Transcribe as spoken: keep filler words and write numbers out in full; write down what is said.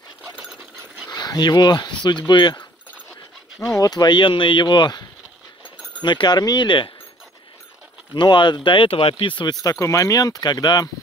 Его судьбы. Ну вот военные его накормили. Ну а до этого описывается такой момент, когда